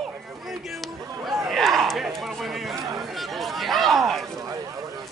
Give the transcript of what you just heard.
Yeah.